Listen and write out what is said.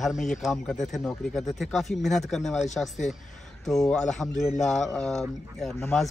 घर में ये काम करते थे, नौकरी करते थे, काफ़ी मेहनत करने वाले शख्स थे। तो अल्हम्दुलिल्लाह नमाज़।